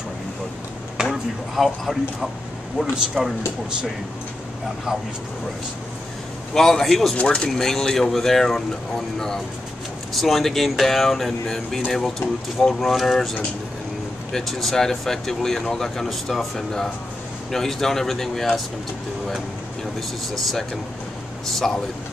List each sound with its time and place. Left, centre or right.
1.5 s speech: centre
6.5 s speech: centre
7.2 s speech: centre
7.4 s speech: centre
14.3 s speech: centre
20.3 s speech: centre
21.6 s speech: centre